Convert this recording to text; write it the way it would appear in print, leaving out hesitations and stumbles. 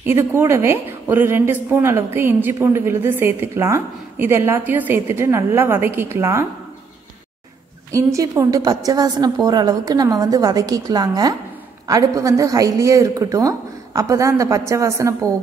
இது கூடவே ஒரு 2 ஸ்பூன் அளவுக்கு இஞ்சி பூண்டு விழுது சேர்த்துக்கலாம். இது எல்லாத்தையும் சேர்த்துட்டு நல்லா வதக்கிக்கலாம். இஞ்சி பூண்டு பச்சை வாசனை போகிற அளவுக்கு நம்ம வந்து வதக்கிக்கலாங்க. அடுப்பு வந்து ஹைலியே இருக்கட்டும், அப்போ தான் அந்த பச்சை வாசனை போகும்.